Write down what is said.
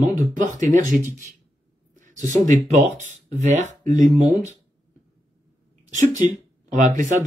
De portes énergétiques. Ce sont des portes vers les mondes subtils. On va appeler ça.